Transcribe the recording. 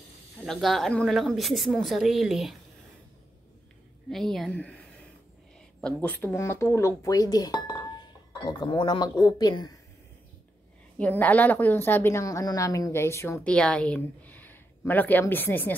Alagaan mo na lang ang business mong sarili. Ayan. Pag gusto mong matulog, pwede. Huwag ka muna mag-open. Yun, naalala ko yung sabi ng ano namin guys, yung tiyahin. Malaki ang business niya.